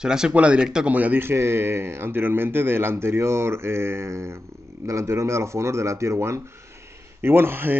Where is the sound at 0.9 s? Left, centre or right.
Right.